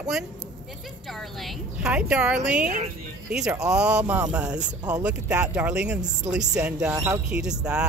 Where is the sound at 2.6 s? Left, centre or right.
Right.